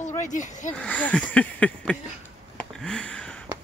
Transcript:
Already heavy dress.